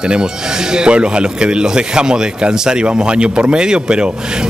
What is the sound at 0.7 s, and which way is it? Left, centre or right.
Speech, right.